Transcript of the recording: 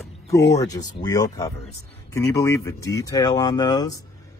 Gorgeous wheel covers. Can you believe the detail on those?